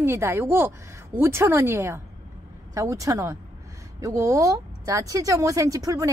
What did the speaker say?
입니다. 요거 5,000원이에요. 자, 5,000원. 요거 자, 7.5cm 풀분에.